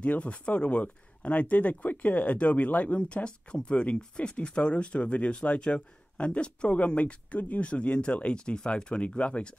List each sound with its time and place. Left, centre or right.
0.0 s speech: left